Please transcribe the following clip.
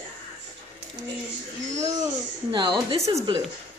Blue. No, this is blue.